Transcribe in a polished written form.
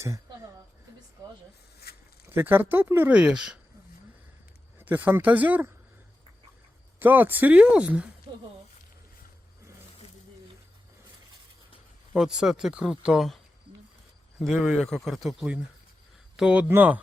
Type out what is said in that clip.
Ага, тобі скаже. Ти картоплю риєш? Ти фантазер? Та, серйозно? Ага. Оце ти круто. Диви, яка картоплина. То одна.